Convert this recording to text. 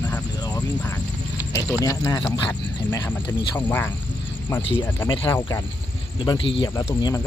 นะครับ หรือล้อวิ่งผ่านไอ้ตัวเนี้ยหน้าสัมผัสเห็นไหมครับมันจะมีช่องว่าง บางทีอาจจะไม่เท่ากัน หรือบางทีเหยียบแล้วตรงนี้มันก็